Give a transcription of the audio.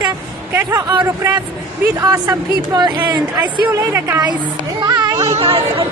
Get her autograph, meet awesome people, and I see you later, guys. Bye, guys.